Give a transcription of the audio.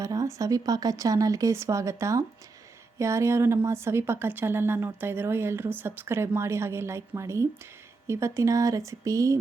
ಸವಿಪಾಕ ಚಾನಲ್ಗೆ ಸ್ವಾಗತ. ಯಾರ್ಯಾರು ನಮ್ಮ ಸವಿಪಾಕ ಚಾನಲ್ನ ನೋಡ್ತಾ ಇದ್ದೀರೋ ಎಲ್ಲರೂ ಸಬ್ಸ್ಕ್ರೈಬ್ ಮಾಡಿ, ಹಾಗೆ ಲೈಕ್ ಮಾಡಿ. ಇವತ್ತಿನ ರೆಸಿಪಿ.